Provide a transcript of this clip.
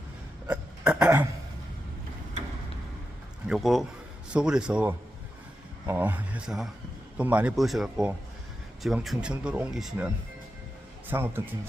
요거 서울에서 회사 돈 많이 버셔갖고 지방 충청도로 옮기시는 상업등.